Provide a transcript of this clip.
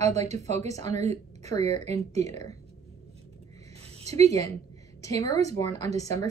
I would like to focus on her career in theater. To begin, Tamar was born on December